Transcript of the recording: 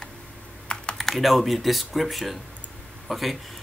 Okay, that will be the description. Okay.